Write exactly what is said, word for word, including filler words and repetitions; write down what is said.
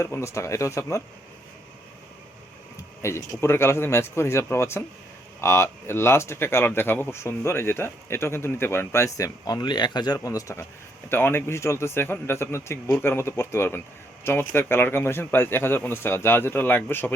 পঞ্চাশ টাকা। এটা হচ্ছে আপনার এই যে উপরের কালার সাথে ম্যাচ করে হিজাবটা পাচ্ছেন। আর লাস্ট একটা কালার দেখাবো, খুব সুন্দর, এই যেটা, এটাও কিন্তু নিতে পারেন, price same, only এক হাজার পঞ্চাশ টাকা। এটা অনেক বেশি চলতেছে এখন। এটা হচ্ছে আপনার ঠিক বোরকার মতো পরতে পারবেন, চমৎকার colour combination, price এক হাজার পঞ্চাশ টাকা। যার যেটা লাগবে সবাই।